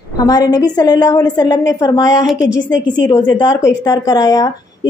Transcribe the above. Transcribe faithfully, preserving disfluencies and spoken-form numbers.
हमारे नबी सल्लल्लाहु अलैहि वसल्लम ने फरमाया है कि जिसने किसी रोज़ेदार को इफ्तार कराया।